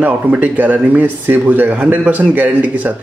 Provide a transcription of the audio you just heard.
Automatic gallery में save हो जाएगा 100% गारंटी के साथ।